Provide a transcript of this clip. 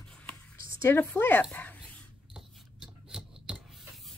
Just did a flip.